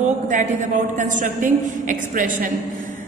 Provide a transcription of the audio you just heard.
That is about constructing expression.